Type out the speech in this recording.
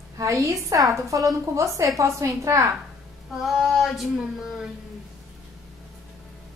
Raíssa, tô falando com você, posso entrar? Pode, mamãe.